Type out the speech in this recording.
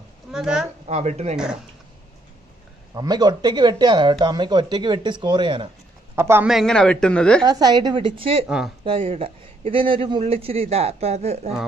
ആ വെട്ടുന്ന എങ്ങനെയാ? അമ്മയ്ക്ക് ഒറ്റയ്ക്ക് വെട്ടിയാനാ കേട്ടോ, അമ്മയ്ക്ക് ഒറ്റയ്ക്ക് വെട്ടി സ്കോർ ചെയ്യാനാ. അപ്പൊ അമ്മ എങ്ങനെയാ വെട്ടുന്നത്? ആ സൈഡ് പിടിച്ച് ദാ ഇവിടെ. ഇതിനൊരു മുള്ളിച്ചിരി ഇതാ. അപ്പൊ അത്.